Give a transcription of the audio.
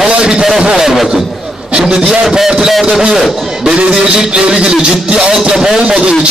Kolay bir tarafı var bakın. Şimdi diğer partilerde bu yok. Belediyecilikle ilgili ciddi altyapı olmadığı için.